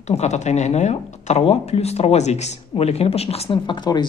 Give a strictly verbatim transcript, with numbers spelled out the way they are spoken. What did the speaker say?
Donc غتعطيني هنايا trois plus trois x، ولكن باش خصنا ن factoriser.